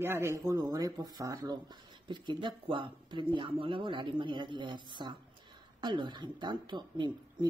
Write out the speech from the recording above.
Cambiare colore può farlo, perché da qua prendiamo a lavorare in maniera diversa. Allora, intanto mi